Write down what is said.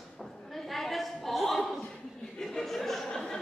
Dai, daspò.